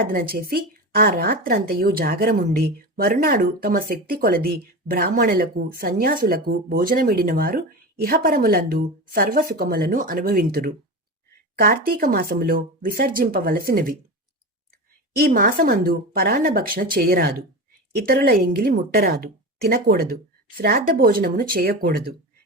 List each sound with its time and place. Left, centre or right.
0.0 s a woman's voice: right
15.2 s a woman's voice: right